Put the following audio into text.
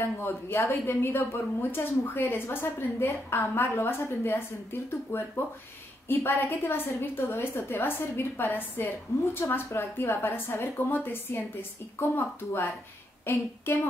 Tan odiado y temido por muchas mujeres. Vas a aprender a amarlo, vas a aprender a sentir tu cuerpo. ¿Y para qué te va a servir todo esto? Te va a servir para ser mucho más proactiva, para saber cómo te sientes y cómo actuar, en qué momento.